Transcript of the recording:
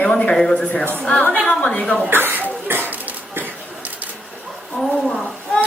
예원이가 읽어주세요. 예원이가 한번 읽어볼까?